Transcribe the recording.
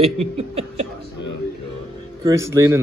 Lynn. Chris Lynn and